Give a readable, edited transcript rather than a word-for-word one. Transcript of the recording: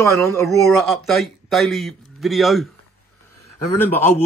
Sign on, Aurora update, daily video. And remember, I will.